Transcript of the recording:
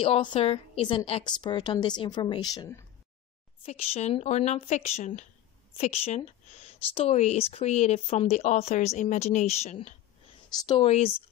The author is an expert on this information. Fiction or nonfiction? Fiction. Story is created from the author's imagination. Stories.